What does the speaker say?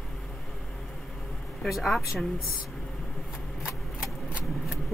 There's options.